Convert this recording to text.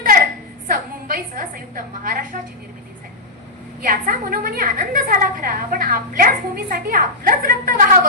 नंतर मुंबईसह संयुक्त महाराष्ट्राची निर्मिती झाली. याचा मनोमनी आनंद झाला खरा, पण आपल्याच भूमीसाठी आपलंच रक्त वाहावं.